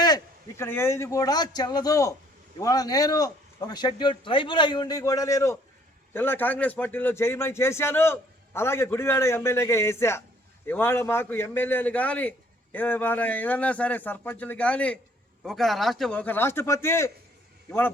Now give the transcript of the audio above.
ఇక్కడ ఏది కూడా చెల్లదు. ఇవాళ నేను ఒక షెడ్యూల్ ట్రైబుల్ అయి ఉండి కూడా నేను జిల్లా కాంగ్రెస్ పార్టీలో చైర్మన్ చేశాను. అలాగే గుడివాడ ఎమ్మెల్యేగా వేసా. ఇవాళ మాకు ఎమ్మెల్యేలు కానీ, ఏదన్నా సరే సర్పంచులు కానీ, ఒక రాష్ట్రపతి ఇవాళ.